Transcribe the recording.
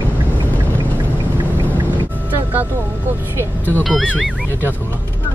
这个高度我们过不去。这个过不去，要掉头了。